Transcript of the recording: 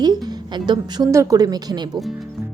একদম সুন্দর করে মেখে নেব।